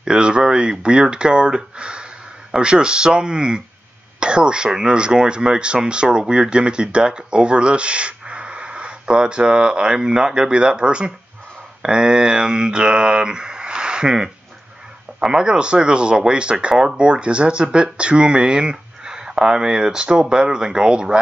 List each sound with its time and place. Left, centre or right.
0.0 s speech: right
11.8 s speech: centre
15.3 s speech: right